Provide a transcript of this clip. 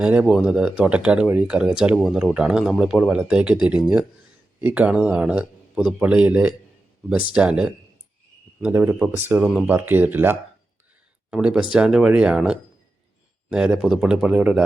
നേരെ പോകുന്നത് തോട്ടക്കാട് വഴി കറുകച്ചാൽ പോകുന്ന റൂട്ടാണ്. നമ്മളിപ്പോൾ വലത്തേക്ക് തിരിഞ്ഞ് ഈ കാണുന്നതാണ് പുതുപ്പള്ളിയിലെ ബസ് സ്റ്റാൻഡ്. നിലവിലിപ്പോൾ ബസ്സുകളൊന്നും പാർക്ക് ചെയ്തിട്ടില്ല. നമ്മുടെ ഈ ബസ് സ്റ്റാൻഡ് വഴിയാണ് നേരെ പുതുപ്പള്ളി പള്ളിയുടെ.